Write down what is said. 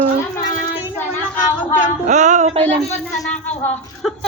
Oo, okay lang. Sa nakaw ha.